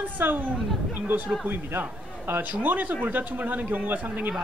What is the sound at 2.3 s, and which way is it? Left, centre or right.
A man's voice, right.